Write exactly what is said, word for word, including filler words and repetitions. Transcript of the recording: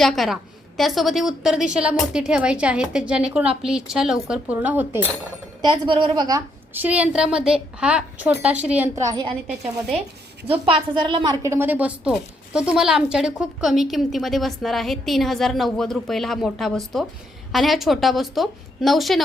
करा. त्यासोबत ही उत्तर दिशेला मोती ठेवायचे आहेत, ते जेणेकरून आपली इच्छा लवकर पूर्ण होते. त्याचबरोबर बघा, श्रीयंत्रामध्ये हा छोटा श्रीयंत्र आहे आणि त्याच्यामध्ये जो पाच हजाराला मार्केटमध्ये बसतो तो तुम्हाला आमच्याकडे खूप कमी किमतीमध्ये बसणार आहे. तीन हजार नव्वद रुपयाला हा मोठा बसतो आणि हा छोटा बसतो नऊशे.